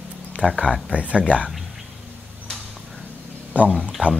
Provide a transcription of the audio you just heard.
ถ้าขาดไปสักอย่าง ต้องทำ